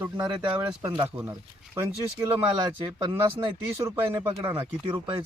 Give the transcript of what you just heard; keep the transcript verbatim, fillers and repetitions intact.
तुटणार आहे त्यावेळेस पण दाखवणार आहे. पंचवीस किलो मालाचे पन्नास नाही तीस रुपयाने पकडा ना, किती रुपये.